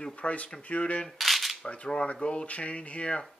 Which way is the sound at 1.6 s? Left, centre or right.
Left.